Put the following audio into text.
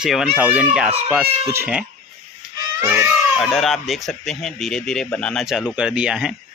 7000 के आसपास कुछ हैं। और अडर आप देख सकते हैं धीरे धीरे बनाना चालू कर दिया है।